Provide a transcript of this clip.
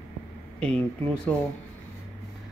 E incluso.